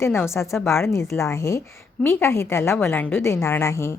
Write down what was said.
ते नवसाचं बाळ निजलं आहे. मी काही त्याला वलांडू देणार नाही.